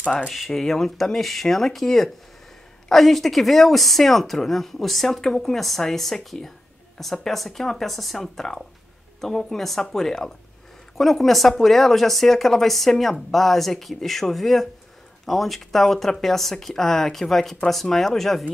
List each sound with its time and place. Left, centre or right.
0.0 s speech: left
0.5 s speech: centre